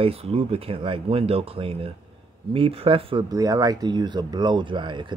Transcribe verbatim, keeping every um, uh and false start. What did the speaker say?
Lubricant like window cleaner. Me, preferably, I like to use a blow dryer.